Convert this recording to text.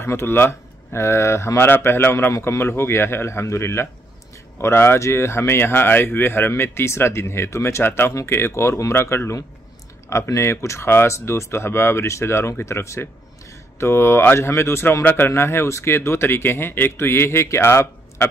रहमतुल्लाह। हमारा पहला उम्रा मुकम्मल हो गया है अल्हम्दुलिल्लाह, और आज हमें यहाँ आए हुए हरम में तीसरा दिन है। तो मैं चाहता हूँ कि एक और उम्रा कर लूँ अपने कुछ ख़ास दोस्त अहबाब रिश्तेदारों की तरफ से। तो आज हमें दूसरा उम्रा करना है। उसके दो तरीके हैं। एक तो ये है कि आप